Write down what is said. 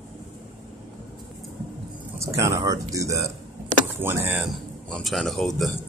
It's kind of hard to do that with one hand while I'm trying to hold the